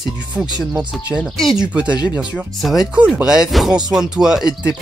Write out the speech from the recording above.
Et du fonctionnement de cette chaîne et du potager bien sûr. Ça va être cool. Bref, prends soin de toi et de tes